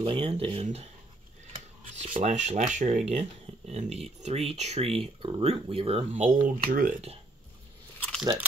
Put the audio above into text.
Land and Splash Lasher again, and the 3-tree Rootweaver Mole Druid. So that